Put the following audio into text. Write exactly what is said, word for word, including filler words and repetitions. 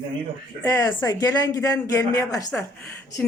Ee, gelen giden gelmeye başlar. Şimdi.